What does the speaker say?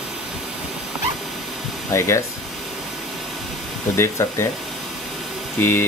I guess. तो देख सकते हैं कि।